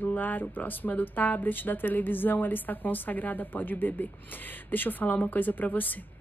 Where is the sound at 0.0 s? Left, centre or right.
Left.